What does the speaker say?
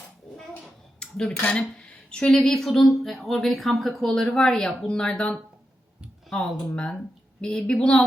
Dur bir tane. Şöyle VFood'un organik ham kakaoları var ya, bunlardan aldım ben. Bir bunu aldım.